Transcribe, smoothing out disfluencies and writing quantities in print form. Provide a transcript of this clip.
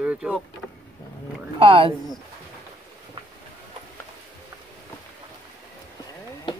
Pause.